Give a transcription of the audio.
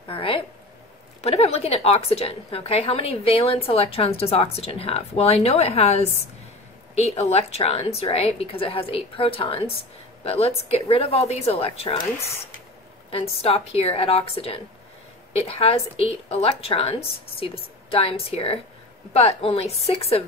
All right. What if I'm looking at oxygen? Okay, how many valence electrons does oxygen have? Well, I know it has 8 electrons, right, because it has 8 protons, but let's get rid of all these electrons and stop here at oxygen. It has 8 electrons, see the dimes here, but only 6 of